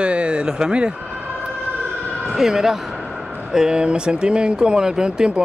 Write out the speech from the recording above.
De los Ramírez? Y mirá, me sentí medio incómodo en el primer tiempo.